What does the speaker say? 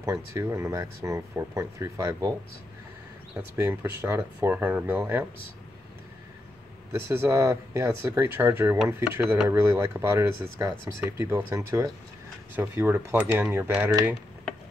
4.2 and the maximum of 4.35 volts. That's being pushed out at 400 milliamps. This is it's a great charger. One feature that I really like about it is it's got some safety built into it. So if you were to plug in your battery